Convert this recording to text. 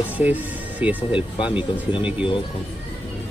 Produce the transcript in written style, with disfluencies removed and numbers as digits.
Ese es, sí, ese es del Famicom, si no me equivoco.